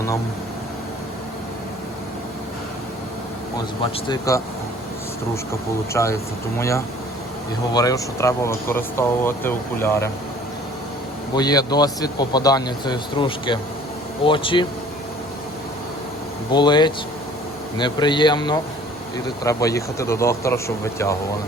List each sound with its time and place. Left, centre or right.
4.1 s speech: centre
5.9 s speech: centre
11.3 s speech: centre
16.5 s speech: centre